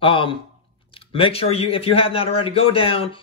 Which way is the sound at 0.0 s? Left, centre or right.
Centre.